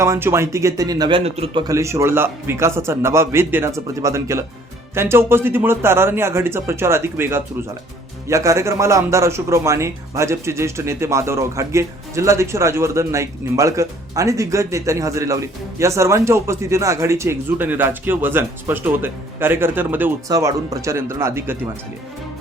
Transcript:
कामांची माहिती घेत त्यांनी नव्या नेतृत्वाखाली शिरोळला विकासाचा नवा वेध देण्याचं प्रतिपादन केलं. त्यांच्या उपस्थितीमुळे ताराराणी आघाडीचा प्रचार अधिक वेगात सुरू झाला. या कार्यक्रमाला आमदार अशोकराव माने, भाजपचे ज्येष्ठ नेते माधवराव घाटगे, जिल्हाध्यक्ष राजवर्धन नाईक निंबाळकर आणि दिग्गज नेत्यांनी हजेरी लावली. या सर्वांच्या उपस्थितीनं आघाडीची एकजूट आणि राजकीय वजन स्पष्ट होते. कार्यकर्त्यांमध्ये उत्साह वाढून प्रचार यंत्रणा अधिक गतिमान झाली आहे.